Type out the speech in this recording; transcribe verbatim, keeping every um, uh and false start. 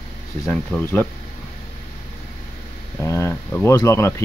This is in closed loop. Uh, I was looking at